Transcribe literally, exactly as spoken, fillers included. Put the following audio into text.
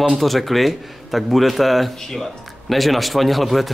Vám to řekli, tak budete šílet. Ne, že naštvaní, ale budete.